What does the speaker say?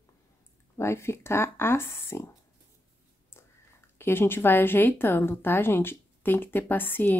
Vai ficar assim. Que a gente vai ajeitando, tá, gente? Tem que ter paciência.